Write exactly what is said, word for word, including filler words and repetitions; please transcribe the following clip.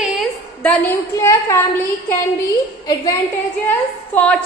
The nuclear family can be advantageous for.